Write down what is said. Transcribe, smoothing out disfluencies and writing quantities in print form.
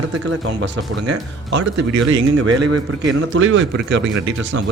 கருத்துக்களை கமெண்ட் பாக்ஸில் போடுங்க. அடுத்த வீடியோவில் எங்கெங்கே வேலை வாய்ப்பு இருக்குது, என்னென்ன தொழில் வாய்ப்பு இருக்குது அப்படிங்கிற டீட்டெயில்ஸ் நான்.